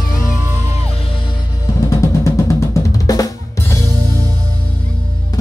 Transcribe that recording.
(no speech)